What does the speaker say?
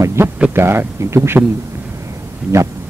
Mà giúp tất cả những chúng sinh nhập.